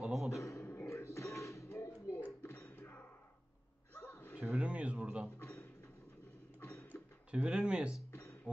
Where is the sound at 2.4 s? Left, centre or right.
Left.